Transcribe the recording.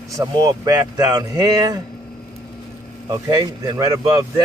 Some more back down here. Okay, then right above